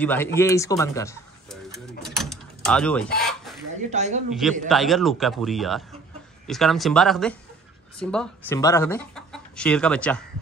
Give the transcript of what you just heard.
जी भाई, ये इसको बंद कर। आ जाओ भाई। ये टाइगर लुक है पूरी यार। इसका नाम सिम्बा रख दे। सिम्बा, सिम्बा रख दे, शेर का बच्चा।